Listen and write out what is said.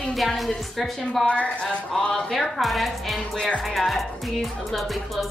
Down in the description bar of all their products and where I got these lovely clothes.